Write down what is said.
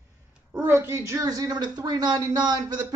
Rookie jersey number 399 for the